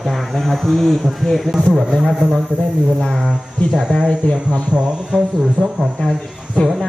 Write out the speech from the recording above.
กลางนะครับที่กรุงเทพส่วนนะครับน้องๆจะได้มีเวลาที่จะได้เตรียมความพร้อมเข้าสู่ช่วงของการเสวนา